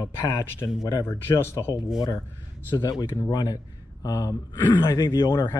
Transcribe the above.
Patched and whatever, just to hold water so that we can run it. I think the owner